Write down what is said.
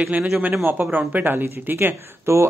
देख लेना जो मैंने mop up round पे डाली थी, ठीक है। तो।